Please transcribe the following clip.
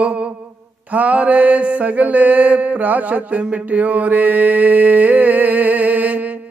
थारे सगले प्राछित मिटियो रे।